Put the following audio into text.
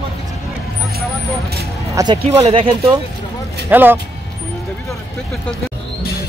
আচ্ছা, কি বলে দেখেন তো। হ্যালো।